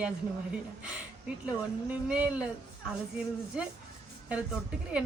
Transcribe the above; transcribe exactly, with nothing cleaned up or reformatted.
அந்த மாதிரி வீட்டில் ஒன்றுமே இல்லை, அரிசி இருந்துச்சு, வேறு தொட்டுக்கிற.